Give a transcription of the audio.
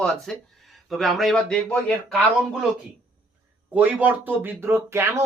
আছে। তবে আমরা এবার দেখব এর কারণগুলো কি, কৈবর্ত বিদ্রোহ কেন